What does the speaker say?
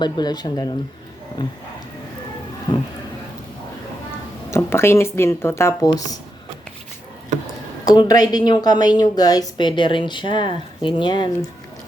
Mo lang siyang ganun. Pampakinis din to. Tapos, kung dry din yung kamay nyo guys, pwede rin siya. Ganyan.